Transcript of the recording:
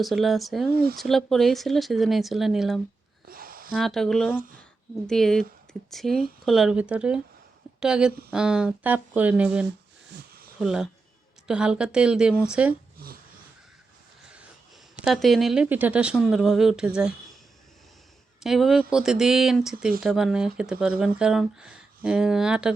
চুলা আছে, ওই চুলা পরেই ছিল, সেজন্য এই চুলা নিলাম। আটাগুলো দিয়ে দিচ্ছি খোলার ভিতরে। একটু আগে তাপ করে নেবেন খোলা, একটু হালকা তেল দিয়ে মুছে তাতিয়ে নিলে পিঠাটা সুন্দরভাবে উঠে যায়। এইভাবে প্রতিদিন চিতই পিঠা বানিয়ে খেতে পারবেন, কারণ আটা।